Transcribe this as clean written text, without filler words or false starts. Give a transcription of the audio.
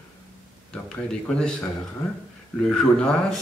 D'après les connaisseurs, hein. Le Jonas,